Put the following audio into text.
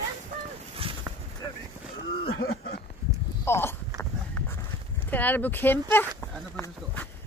Åh, den er der blevet kæmpe. Ja, den er blevet stor.